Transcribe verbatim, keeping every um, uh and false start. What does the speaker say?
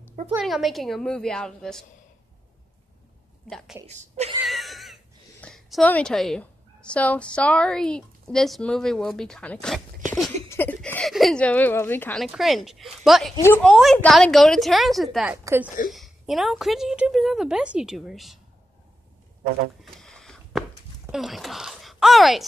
We're planning on making a movie out of this duck case. So let me tell you. So, sorry, this movie will be kind of cringe. This movie will be kind of cringe. But you always gotta go to terms with that, because, you know, cringe YouTubers are the best YouTubers. Oh my god. Alright.